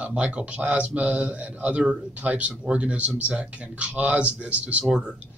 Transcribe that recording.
mycoplasma, and other types of organisms that can cause this disorder.